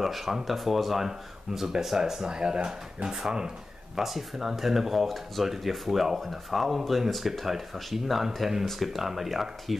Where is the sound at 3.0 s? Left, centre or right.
Centre.